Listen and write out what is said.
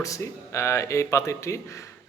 করছি। এই পাতিটি।